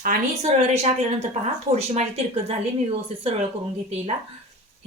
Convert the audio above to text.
आणि सरळ रेषा आखल्यानंतर पहा थोडीशी माझी तिरकत झाली, मी व्यवस्थित सरळ करून घेते हिला.